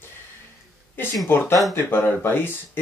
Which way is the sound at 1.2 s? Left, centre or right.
Left.